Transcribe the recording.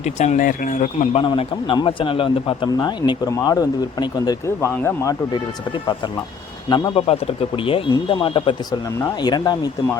YouTube channel நேயர்கள் அனைவருக்கும் அன்பான வணக்கம். நம்ம சேனலில் வந்து பார்த்தோம்னா இன்றைக்கி ஒரு மாடு வந்து விற்பனைக்கு வந்திருக்கு. வாங்க மாட்டு டீட்டெயில்ஸை பற்றி பார்த்துடலாம். நம்ம இப்போ பார்த்துட்டு இருக்கக்கூடிய இந்த மாட்டை பற்றி சொல்லணும்னா இரண்டாம் ஈத்து மாடு.